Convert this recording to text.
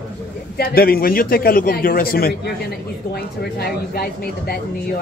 Devin, when you take a look at your resume, He's going to retire. You guys made the bet in New York.